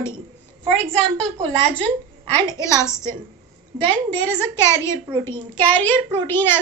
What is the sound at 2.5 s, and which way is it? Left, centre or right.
Speech, centre.